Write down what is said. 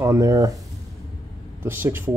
On there, the 6'4"